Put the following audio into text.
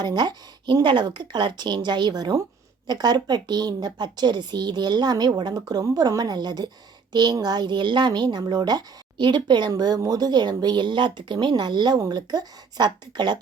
பாருங்கள், இந்த அளவுக்கு கலர் சேஞ்ச் ஆகி வரும். இந்த கருப்பட்டி, இந்த பச்சரிசி இது எல்லாமே உடம்புக்கு ரொம்ப ரொம்ப நல்லது. தேங்காய் இது எல்லாமே நம்மளோட இடுப்பெலும்பு, முதுகெலும்பு எல்லாத்துக்குமே நல்ல உங்களுக்கு சத்துக்களை.